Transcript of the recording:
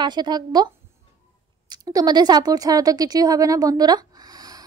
পাশে থাকবো। তোমাদের সাপোর্ট ছাড়া তো কিছুই হবে না বন্ধুরা।